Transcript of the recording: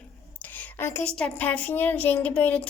Arkadaşlar, Perfinya'nın rengi böyle.